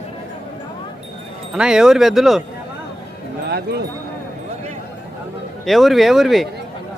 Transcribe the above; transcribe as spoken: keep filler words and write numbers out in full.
అన్న, ఏ ఊరు ఎద్దులు? ఏ ఊరివి, ఏ ఊరివి?